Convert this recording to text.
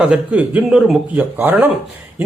அதற்கு இன்னொரு முக்கிய காரணம்.